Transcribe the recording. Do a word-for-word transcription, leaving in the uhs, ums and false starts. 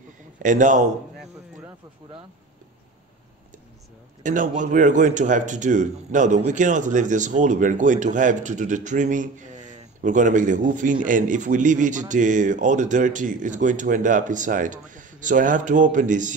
And now, and now what we are going to have to do? Now, we cannot leave this hole. We are going to have to do the trimming. We're gonna make the hoofing, and if we leave it, the, all the dirt is going to end up inside. So I have to open this.